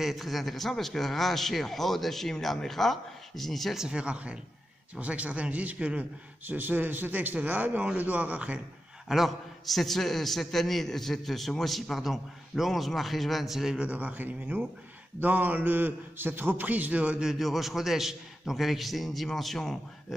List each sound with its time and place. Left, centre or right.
0.0 s a man's voice: centre
3.9 s speech: right
6.4 s a man's voice: right
9.1 s a man's voice: centre
13.7 s a man's voice: right
17.2 s a man's voice: centre